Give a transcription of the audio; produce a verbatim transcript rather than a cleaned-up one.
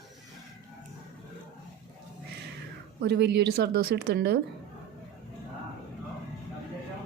ഒരു വലിയൊരു സർദോസ് എടുത്തിട്ടുണ്ട്.